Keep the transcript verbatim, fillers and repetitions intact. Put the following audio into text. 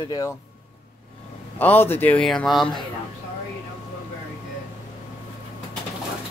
To do. All to do here, Mom. No, you don't. I'm sorry you don't feel very good.